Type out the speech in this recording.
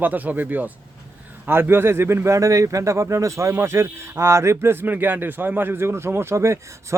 বাতাস হবে বিয়স। আর বিয়স, এই জেবিন ব্র্যান্ডের এই ফ্যানটা পাবেন আপনি 6 মাসের আর রিপ্লেসমেন্ট গ্যারান্টি। 6 মাসের যে কোনো সমস্যা হবে 6।